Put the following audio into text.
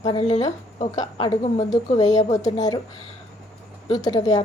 పనులలో ఒక అడుగు ముందుకు వేయబోతున్నారు. నూతన.